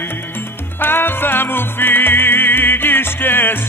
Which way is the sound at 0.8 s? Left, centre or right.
Left.